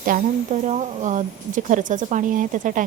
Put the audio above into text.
त्यानंतर जे खर्चाचं पाणी आहे त्याचा टँकर.